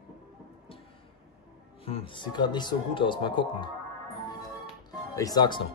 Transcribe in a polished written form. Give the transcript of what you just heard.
Sieht gerade nicht so gut aus. Mal gucken. Ich sag's noch.